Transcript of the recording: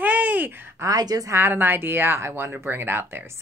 Hey, I just had an idea. I wanted to bring it out there.